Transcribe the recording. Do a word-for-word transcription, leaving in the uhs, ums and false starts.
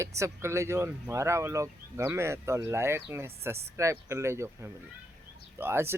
Accept કરી લેજો અને મારા વ્લોગ ગમે તો લાયક ને સબસ્ક્રાઈબ કરી લેજો ફેમિલી. તો આજ.